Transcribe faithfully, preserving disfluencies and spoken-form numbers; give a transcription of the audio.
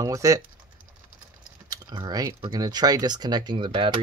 With it. All right, we're gonna try disconnecting the battery.